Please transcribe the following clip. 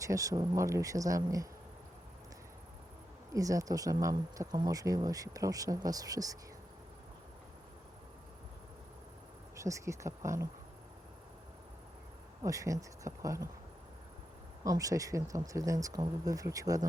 Cieszył, modlił się za mnie i za to, że mam taką możliwość. I proszę Was wszystkich, wszystkich kapłanów, o świętych kapłanów, o mszę świętą trydencką, by wróciła do